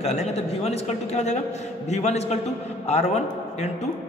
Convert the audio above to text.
निकालेंगे तो V1 equal to क्या हो जाएगा, V1 equal to R1 into।